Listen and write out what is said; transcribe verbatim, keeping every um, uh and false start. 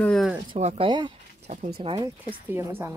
조각가의 작품생활 테스트 영상.